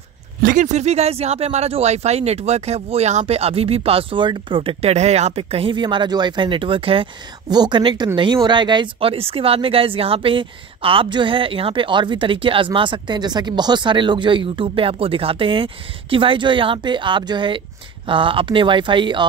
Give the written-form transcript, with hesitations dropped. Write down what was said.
लेकिन फिर भी गाइज यहाँ पे हमारा जो वाईफाई नेटवर्क है वो यहाँ पे अभी भी पासवर्ड प्रोटेक्टेड है। यहाँ पे कहीं भी हमारा जो वाईफाई नेटवर्क है वो कनेक्ट नहीं हो रहा है गाइज। और इसके बाद में गाइज यहाँ पे आप जो है यहाँ पे और भी तरीके आजमा सकते हैं, जैसा कि बहुत सारे लोग जो है यूट्यूब पे आपको दिखाते हैं कि भाई जो यहाँ पे आप जो है अपने वाईफाई।